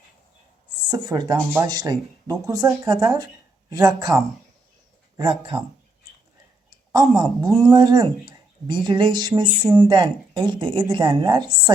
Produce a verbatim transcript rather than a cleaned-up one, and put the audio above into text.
Sıfırdan başlayıp dokuza kadar rakam, rakam. Ama bunların birleşmesinden elde edilenler sayı.